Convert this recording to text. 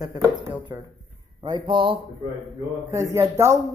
Except if it's filtered. Right, Paul? That's right. Because you don't.